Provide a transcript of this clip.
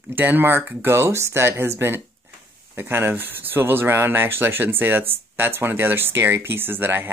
Denmark ghost that has been, that kind of swivels around. And actually, I shouldn't say that's one of the other scary pieces that I